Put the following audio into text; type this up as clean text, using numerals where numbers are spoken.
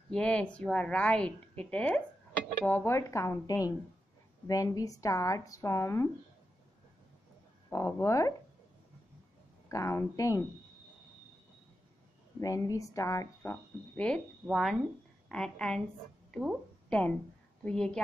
Yes, you are right. It is forward counting. When we start from forward counting, when we start from with 1 and ends to 10. तो ये क्या?